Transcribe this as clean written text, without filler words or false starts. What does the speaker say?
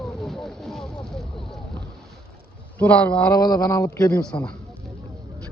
Dur abi, arabada ben alıp geleyim sana.